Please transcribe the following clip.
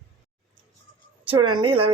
చూడండి, ఇలా.